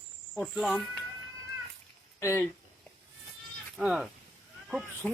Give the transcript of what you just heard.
উঠলাম এই, হ্যাঁ, খুব।